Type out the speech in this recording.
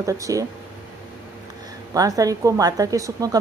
अच्छी है। 5 तारीख को माता के सुख में।